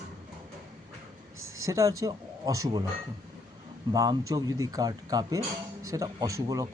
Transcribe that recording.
সেটা হচ্ছে অশুভ লক্ষণ। বাম চোখ যদি কাঁপে সেটা অশুভ লক্ষণ।